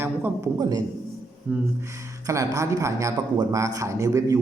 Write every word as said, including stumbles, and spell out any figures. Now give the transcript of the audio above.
ผมก็ผมก็เล่น อืมขนาดพระที่ผ่านงานประกวดมาขายในเว็บ